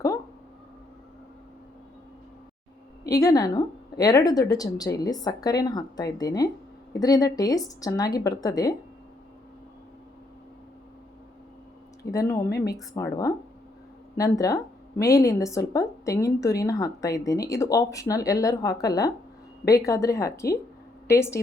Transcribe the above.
ಈಗ ನಾನು 2 ದೊಡ್ಡ ಚಮಚ ಇಲ್ಲಿ ಸಕ್ಕರೆನ ಹಾಕ್ತಾ ಇದ್ದೇನೆ. ಇದರಿಂದ ಟೇಸ್ಟ್ ಚೆನ್ನಾಗಿ ಬರ್ತದೆ. ಇದನ್ನು ಒಮ್ಮೆ ಮಿಕ್ಸ್ ಮಾಡುವ ನಂತರ ಮೇಲಿಂದ ಸ್ವಲ್ಪ ತೆಂಗಿನ ತುರಿನ ಹಾಕ್ತಾ ಇದ್ದೇನೆ. ಇದು ಆಪ್ಷನಲ್, ಎಲ್ಲರೂ ಹಾಕಲ್ಲ, ಬೇಕಾದರೆ ಹಾಕಿ, ಟೇಸ್ಟ್.